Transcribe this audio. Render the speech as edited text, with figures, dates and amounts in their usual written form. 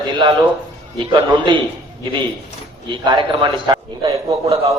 జిల్లాలో ఇక్కడ నుండి ఇది ఈ కార్యక్రమాన్ని ఇంకా ఎక్కువ కూడా కావచ్చు.